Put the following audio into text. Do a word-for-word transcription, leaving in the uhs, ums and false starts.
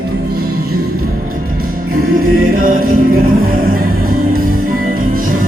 그대 어딘가.